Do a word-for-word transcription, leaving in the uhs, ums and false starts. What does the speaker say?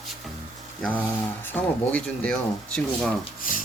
야, 상어 먹이 준대요, 친구가.